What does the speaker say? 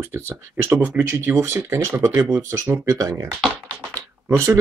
И чтобы включить его в сеть, конечно, потребуется шнур питания. Но все ли